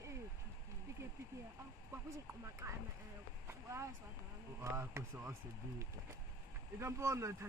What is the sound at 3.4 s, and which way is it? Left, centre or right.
Speech, right.